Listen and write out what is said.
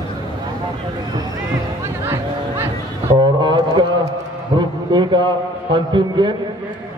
और आज का ग्रुप ए का अंतिम गेम।